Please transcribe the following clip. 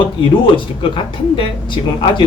이루어질 것 같은데 지금 아직.